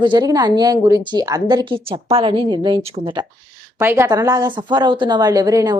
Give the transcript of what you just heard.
జరిగిన అన్యాయం గురించి అందరికీ చెప్పాలని నిర్ణయించుకుందట. పైగా తనలాగా సఫర్ అవుతున్న వాళ్ళు ఎవరైనా